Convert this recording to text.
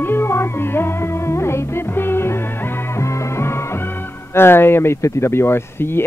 WRCN 850. AM 850 WRCN.